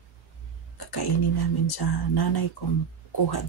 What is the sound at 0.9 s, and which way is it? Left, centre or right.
Speech, left.